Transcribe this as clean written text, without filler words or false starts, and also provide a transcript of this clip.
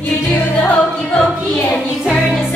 You do the hokey pokey and you turn yourself.